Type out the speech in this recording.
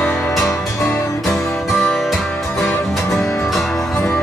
(no speech)